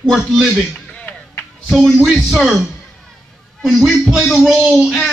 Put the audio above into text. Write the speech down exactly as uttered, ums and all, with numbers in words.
Worth living. So when we serve, when we play the role as